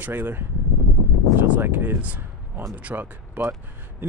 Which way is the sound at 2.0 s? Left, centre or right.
Right.